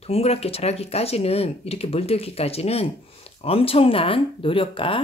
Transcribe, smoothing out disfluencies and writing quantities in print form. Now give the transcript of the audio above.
동그랗게 자라기까지는, 이렇게 물들기까지는 엄청난 노력과